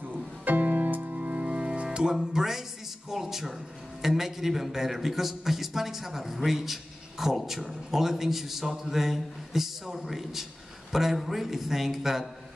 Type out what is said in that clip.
To embrace this culture and make it even better, because Hispanics have a rich culture. All the things you saw today is so rich. But I really think that